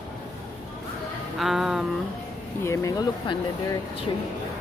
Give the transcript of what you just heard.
Yeah, me go look on the directory.